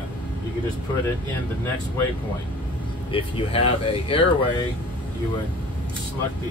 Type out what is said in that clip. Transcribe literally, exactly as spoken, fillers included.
You could just put it in the next waypoint. If you have a airway, you would select the